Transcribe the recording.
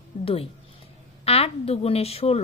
2। 8 দুগুণে 16।